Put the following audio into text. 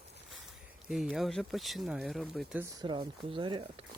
І я вже починаю робити зранку зарядку.